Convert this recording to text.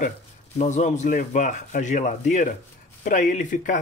Nós vamos levar à geladeira para ele ficar